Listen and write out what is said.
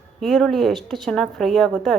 ಈರುಳ್ಳಿ ಎಷ್ಟು ಚೆನ್ನಾಗಿ ಫ್ರೈ ಆಗುತ್ತೋ.